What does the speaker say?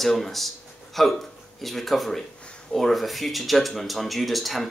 Illness, hope, his recovery, or of a future judgment on Judah's temple.